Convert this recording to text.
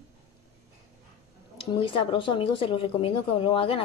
Muy sabroso, amigos, se los recomiendo que lo hagan.